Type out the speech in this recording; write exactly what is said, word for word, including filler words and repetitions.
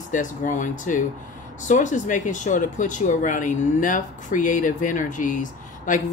That's growing too. Source is making sure to put you around enough creative energies, like.